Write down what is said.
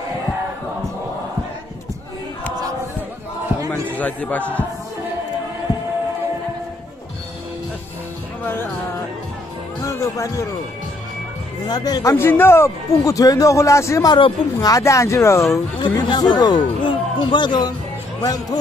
Women Society bashi. Amjin no pung kathui no hula si maro pung phangā da anjiro. Kimi kusu do. Pung phā do. Bai tho.